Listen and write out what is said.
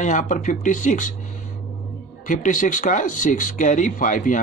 यहाँ पर 56, 56 का 6 कैरी 5 यहाँ।